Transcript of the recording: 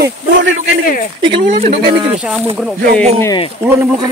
Ulone nduk kene iki. Iki ulone nduk kene iki lho. Samu kena kene. Ulone mlungker.